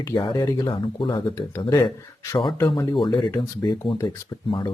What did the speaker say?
ಯಾರ್ಯಾರಿಗೆಲ್ಲ ಅನುಕೂಲ ಆಗುತ್ತೆ ಅಂತಂದರೆ, ಶಾರ್ಟ್ ಟರ್ಮಲ್ಲಿ ಒಳ್ಳೆ ರಿಟರ್ನ್ಸ್ ಬೇಕು ಅಂತ ಎಕ್ಸ್ಪೆಕ್ಟ್ ಮಾಡೋ.